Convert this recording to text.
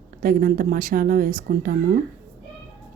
తగినంత మసాలా వేసుకుంటాము.